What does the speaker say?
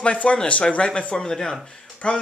My formula, so I write my formula down.